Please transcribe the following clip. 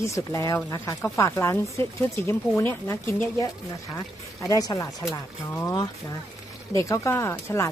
ที่สุดแล้วนะคะ ก็ฝากร้านชุดสีชมพูเนี่ยนะกินเยอะๆนะคะได้ฉลาดฉลาดเนาะนะเด็กเขาก็ฉลาด